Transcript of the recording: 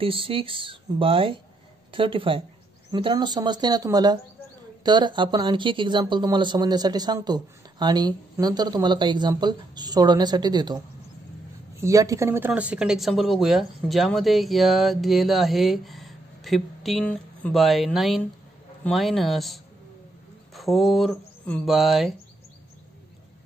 6 by 35. मित्रांनो, समजते ना तुम्हाला? तर आपण आणखी एक एक्झाम्पल तुम्हाला समजण्यासाठी सांगतो आणि नंतर तुम्हाला काही एक्झाम्पल सोडवण्यासाठी देतो. या ठिकाणी मित्रांनो, सेकंड एक्झाम्पल बघूया, ज्यामध्ये या दिलेलं आहे 15 by 9 minus 4 by.